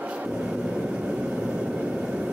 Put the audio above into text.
(no speech)